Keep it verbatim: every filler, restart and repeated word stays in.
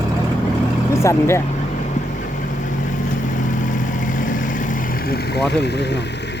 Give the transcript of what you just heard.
คือสั่นแท้ นี่กอถึงไปเลยพี่น้อง